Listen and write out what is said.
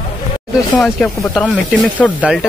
दोस्तों आज के आपको बता रहा हूँ मिट्टी मिक्स और डाल्टा।